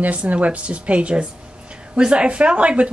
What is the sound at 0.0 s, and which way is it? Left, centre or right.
Speech, right.